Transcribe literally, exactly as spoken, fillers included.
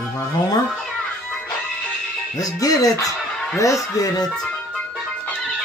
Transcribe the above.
Homer. Let's get it. Let's get it.